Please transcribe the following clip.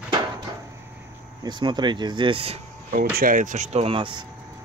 И смотрите, здесь получается, что у нас.